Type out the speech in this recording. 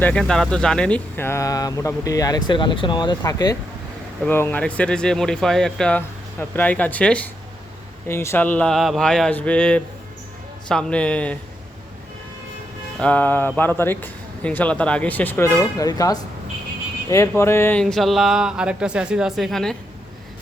দেখেন তারা তো জানেনই, মোটামুটি আরএক্সের কালেকশন আমাদের থাকে এবং আরএক্সের যে মডিফাই একটা প্রায় কাজ শেষ। ইনশাল্লাহ ভাই আসবে সামনে 12 তারিখ, ইনশাল্লাহ তার আগেই শেষ করে দেবো গাড়ির কাজ। এরপরে ইনশাল্লাহ আরেকটা চ্যাসিস আছে এখানে।